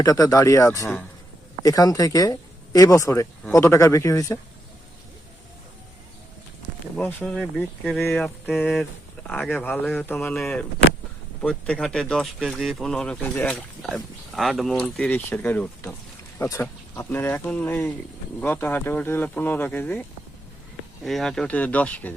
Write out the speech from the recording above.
এটাতে দাঁড়িয়ে আছি, এখান থেকে এই বছরে কত টাকা বিক্রি হয়েছে? এবছরে বিক্রি আপনার আগে ভালোই হতো, মানে প্রত্যেক হাটে 10 কেজি 15 কেজি 8 মণ 30 সের করে উঠতো। আচ্ছা। আপনার এখন এই গত হাটে উঠেছিল 15 কেজি, এই হাটে উঠেছে 10 কেজি।